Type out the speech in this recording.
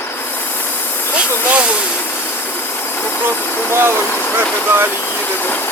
Просто ногу, ну просто помалу і педалі їдете.